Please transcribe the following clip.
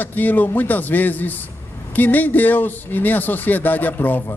Aquilo, muitas vezes, que nem Deus e nem a sociedade aprova.